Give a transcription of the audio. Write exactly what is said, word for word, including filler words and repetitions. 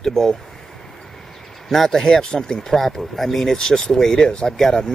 Not to have something proper. I mean, it's just the way it is. I've got a